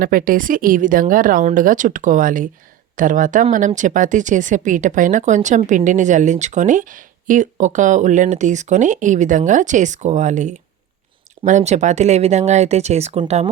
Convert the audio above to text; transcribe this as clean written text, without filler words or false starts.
పెట్టేసి ఈ విధంగా రౌండ్గా చుట్టుకోవాలి. తర్వాత మనం చపాతీ చేసే పీట పైన కొంచెం పిండిని జల్లించుకొని ఈ ఒక ఉల్లెను తీసుకొని ఈ విధంగా చేసుకోవాలి. మనం చపాతీలు ఏ విధంగా అయితే చేసుకుంటామో.